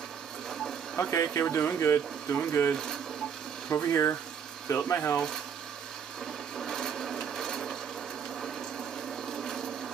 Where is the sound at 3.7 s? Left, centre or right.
Left.